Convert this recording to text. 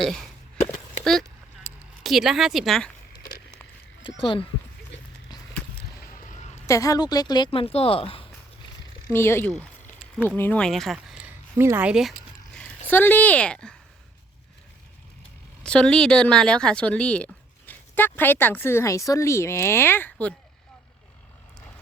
ปึ๊ก ขีดละ50นะ ทุกคน แต่ถ้าลูกเล็กๆมันก็มีเยอะอยู่ ลูกน้อยๆเนี่ยค่ะ มีหลายเด้ ซนลี่ ชนลี่เดินมาแล้วค่ะชนลี่ จักไผต่างซื้อให้ซนลี่แหมพุ่น